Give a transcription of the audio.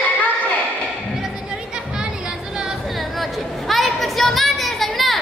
La noche. Pero señorita Hannigan, son las 12 de la noche. ¡Hay inspección antes de desayunar!